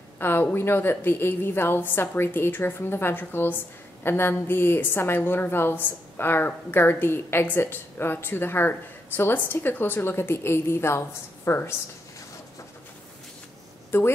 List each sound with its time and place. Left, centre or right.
0.2 s speech: left
13.9 s speech: left